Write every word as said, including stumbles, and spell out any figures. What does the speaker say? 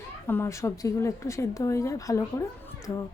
আমার সবজিগুলো একটু সেদ্ধ হয়ে যায় ভালো করে। তো।